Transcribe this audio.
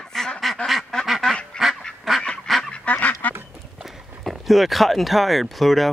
You look hot and tired, Pluto.